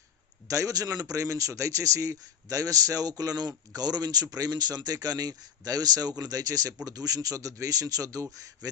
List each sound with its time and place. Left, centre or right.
0.4 s a man's voice: right